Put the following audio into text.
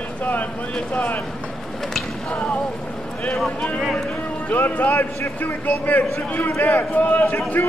Plenty of time, plenty of time. Hey, we're due. Still have time. Shift to it, Goldman. Shift to it, man. Shift to